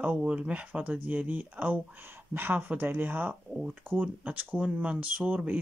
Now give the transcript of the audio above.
أو المحفظة ديالي أو نحافظ عليها وتكون منصور.